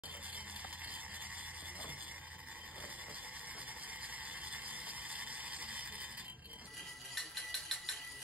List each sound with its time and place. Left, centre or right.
4.5 s mechanisms: right
7.2 s mechanisms: centre